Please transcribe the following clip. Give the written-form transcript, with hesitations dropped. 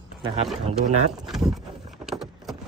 นะครับถังโดนัท